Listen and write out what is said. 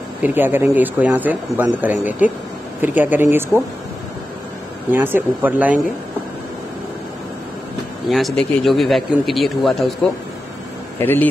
फिर क्या करेंगे, इसको यहाँ से बंद करेंगे, ठीक। फिर क्या करेंगे, इसको यहाँ से ऊपर लाएंगे। यहाँ से देखिए जो भी वैक्यूम क्रिएट हुआ था उसको रिलीज।